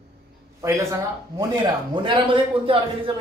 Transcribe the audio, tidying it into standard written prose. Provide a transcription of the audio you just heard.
पहिलं सांगा मोनेरा. मोनेरामध्ये कोणते ऑर्गॅनिझम?